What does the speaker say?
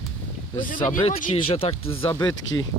Zabytki, że tak, zabytki.